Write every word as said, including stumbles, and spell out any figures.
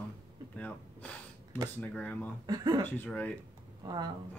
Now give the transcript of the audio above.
Yep. Listen to Grandma. She's right. Wow.